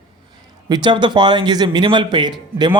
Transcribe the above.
Which of the following is a minimal pair?